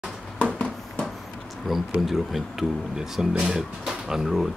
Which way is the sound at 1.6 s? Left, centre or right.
Centre.